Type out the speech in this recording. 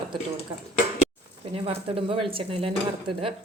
വറുത്തിട്ട് കൊടുക്കാം. പിന്നെ വറുത്തിടുമ്പോൾ വെളിച്ചെണ്ണയിൽ തന്നെ വറുത്തിടുക.